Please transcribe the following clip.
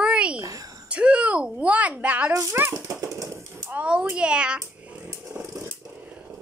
3, 2, 1, battle rip! Oh yeah.